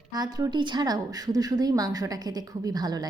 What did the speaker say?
ভাত রুটি ছাড়াও শুধু শুধুই মাংসটা খেতে খুবই ভালো লাগে।